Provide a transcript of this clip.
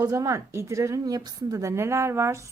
O zaman idrarın yapısında da neler var?